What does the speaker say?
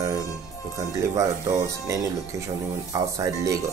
You can deliver your doors in any location, even outside Lagos.